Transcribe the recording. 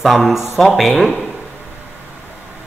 Some shopping.